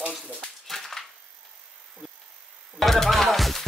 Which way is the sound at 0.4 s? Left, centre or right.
Centre.